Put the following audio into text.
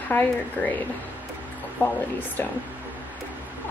Higher grade quality stone.